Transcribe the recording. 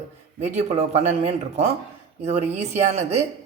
Veg pulao பண்ணணுமேன்னு இருக்கும். இது ஒரு ஈஸியானது.